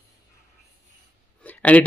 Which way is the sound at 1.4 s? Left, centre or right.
Left.